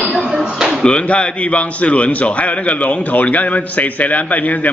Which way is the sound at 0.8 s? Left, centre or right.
Left.